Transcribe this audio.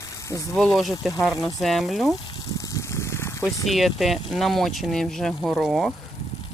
Зволожити гарно землю, посіяти намочений вже горох.